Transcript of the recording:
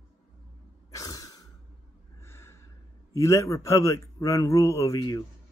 You let Republic run rule over you.